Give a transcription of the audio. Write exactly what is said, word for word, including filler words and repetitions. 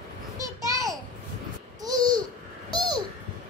Little. T. T.